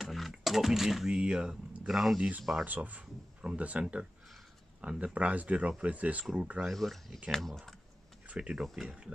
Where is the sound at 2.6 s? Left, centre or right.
Right.